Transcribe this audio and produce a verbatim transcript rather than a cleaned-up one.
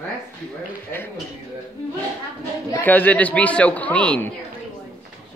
Nasty. Why would anyone do that? Because it'd just be so clean.